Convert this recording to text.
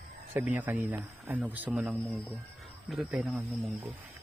Sabi niya kanina, ano gusto mo ng munggo? Luto tayo ng ano munggo.